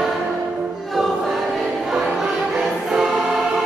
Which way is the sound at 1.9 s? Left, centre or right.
Centre.